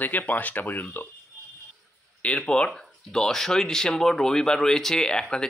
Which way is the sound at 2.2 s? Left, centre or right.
Centre.